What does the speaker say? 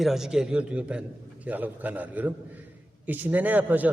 Kiracı geliyor diyor ben kiralık dükkan arıyorum. İçinde ne yapacak?